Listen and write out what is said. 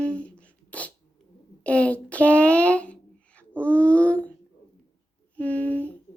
K, U,